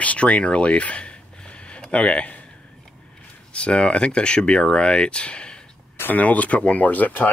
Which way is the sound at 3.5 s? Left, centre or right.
Left.